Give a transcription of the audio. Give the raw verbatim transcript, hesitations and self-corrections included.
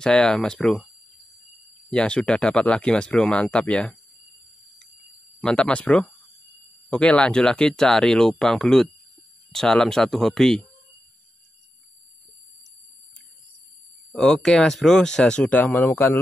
Saya Mas Bro, yang sudah dapat lagi Mas Bro, mantap ya. Mantap Mas Bro. Oke, lanjut lagi cari lubang belut. Salam satu hobi. Oke Mas Bro, saya sudah menemukan.